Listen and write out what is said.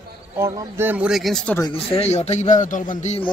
অৰ্ণৱ দে মোৰ এগেইনষ্টত হৈ গৈছে, ইহঁতে কিবা দল বান্ধি।